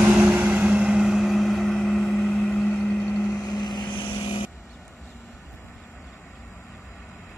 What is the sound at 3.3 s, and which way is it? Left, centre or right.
Vehicle, left.